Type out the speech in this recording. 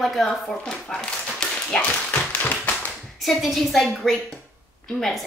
Like a 4.5. Yeah. Except it tastes like grape medicine.